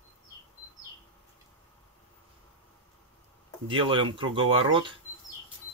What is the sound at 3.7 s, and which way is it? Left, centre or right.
Speech, centre.